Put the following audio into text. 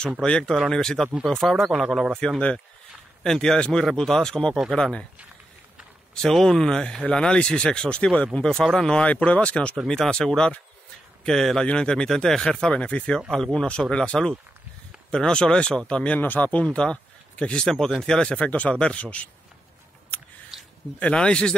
Es un proyecto de la Universidad Pompeu Fabra con la colaboración de entidades muy reputadas como Cochrane. Según el análisis exhaustivo de Pompeu Fabra, no hay pruebas que nos permitan asegurar que el ayuno intermitente ejerza beneficio alguno sobre la salud. Pero no solo eso, también nos apunta que existen potenciales efectos adversos. El análisis